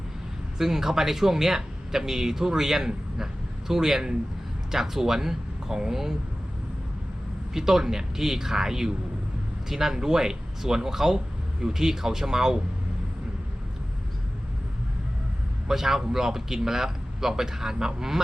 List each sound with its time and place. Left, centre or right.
0.6 s speech: centre
7.5 s speech: centre
15.6 s speech: centre